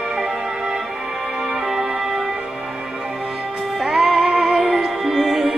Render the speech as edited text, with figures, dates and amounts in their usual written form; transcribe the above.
Hvernig.